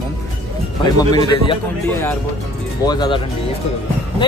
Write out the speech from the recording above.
भाई मम्मी ने दे दिया। ठंडी है यार, बहुत ठंडी है, बहुत ज़्यादा ठंडी है।